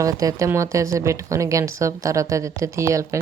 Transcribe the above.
తర్వాత అయితే మూత వేసి పెట్టుకొని గంట సేపు తర్వాత అయితే తీయాలి ఫ్రెండ్స్.